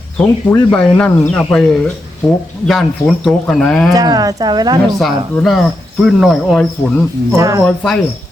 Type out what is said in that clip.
ถุงปุ๋ยใบนั่นเอาไปปลูกย่านฝนตกกันนะ จ้าจ้าเวลาหนึ่ง ศาสตร์นะพื้นหน่อยออยฝนออยไฟ